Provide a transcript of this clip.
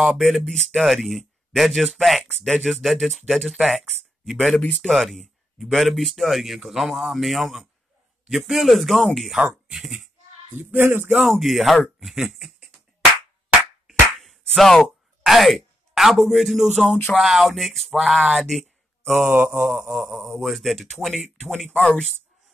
Better be studying. That's just facts. That just facts. You better be studying. You better be studying, because your feelings gonna get hurt. Your feelings gonna get hurt. So, hey, Aboriginals on trial next Friday. What is that? The 21st.